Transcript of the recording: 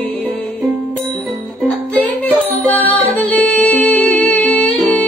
အသင်းမြော်ပါသလေ။